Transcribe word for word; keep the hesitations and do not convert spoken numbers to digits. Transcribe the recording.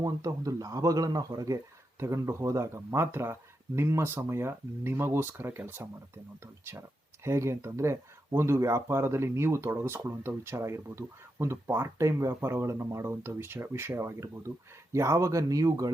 ಒಂದು ಲಾಭಗಳನ್ನು ಹೊರಗೆ ತಗೊಂಡು ಹೋದಾಗ ಮಾತ್ರ ನಿಮ್ಮ ಸಮಯ ನಿಮಗೋಸ್ಕರ ಕೆಲಸ ಮಾಡುತ್ತೆ ಅನ್ನುವಂಥ ವಿಚಾರ. ಹೇಗೆ ಅಂತಂದರೆ, ಒಂದು ವ್ಯಾಪಾರದಲ್ಲಿ ನೀವು ತೊಡಗಿಸ್ಕೊಳ್ಳುವಂಥ ವಿಚಾರ ಆಗಿರ್ಬೋದು, ಒಂದು ಪಾರ್ಟ್ ಟೈಮ್ ವ್ಯಾಪಾರಗಳನ್ನು ಮಾಡುವಂಥ ವಿಷಯ ವಿಷಯವಾಗಿರ್ಬೋದು. ಯಾವಾಗ ನೀವು.